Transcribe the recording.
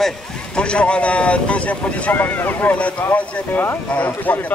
Toujours à la deuxième position, Marine Renaud à la troisième, à 3,